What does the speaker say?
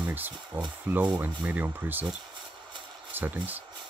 Mix of low and medium preset settings.